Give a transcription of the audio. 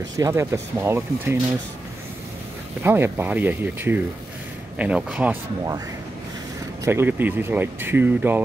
See how they have the smaller containers? They probably have Badia here too, and it'll cost more. It's like, look at these. These are like $2.